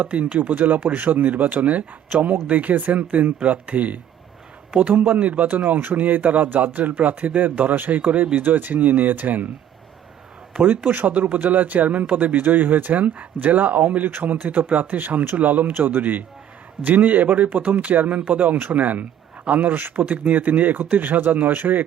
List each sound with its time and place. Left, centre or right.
0.0 s a man's voice: right
1.6 s a man's voice: right
2.7 s speech: right
3.2 s a man's voice: right
8.4 s speech: right
10.8 s a man's voice: right
11.3 s speech: right
16.8 s a man's voice: right